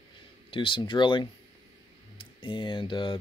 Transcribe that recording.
Do some drilling and